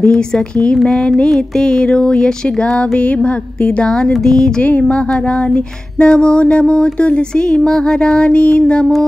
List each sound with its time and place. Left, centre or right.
0.8 s music: centre
1.3 s a sound: centre
4.6 s music: left